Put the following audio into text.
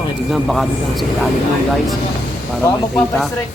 Tignan, baka doon sa ilalim nun guys. Para makita.